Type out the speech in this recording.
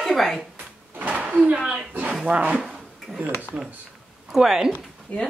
Ray? No. Wow. Yeah, it's nice. Gwen? Yeah?